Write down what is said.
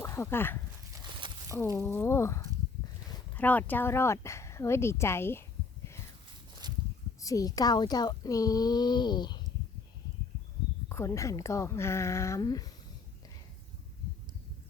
เขาก็ โอ้ รอดเจ้า รอด เฮ้ย ดีใจ๋ สีเก่าเจ้า นี่ คนหันก็งาม